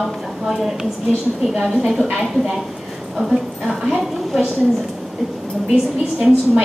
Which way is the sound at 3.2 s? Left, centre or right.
Centre.